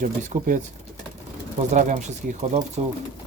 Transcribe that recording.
Biskupiec. Pozdrawiam wszystkich hodowców.